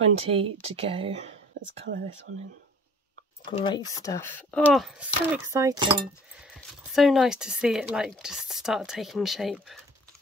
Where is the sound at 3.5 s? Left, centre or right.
Centre.